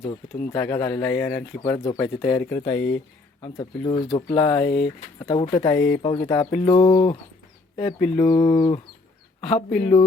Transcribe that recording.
झोपेतून जागा झालेला आहे आणि आणखी परत झोपायची तयारी करत आहे. आमचा पिल्लू झोपला आहे, आता उठत आहे. पाहू शकता पिल्लू, ए पिल्लू, हा पिल्लू.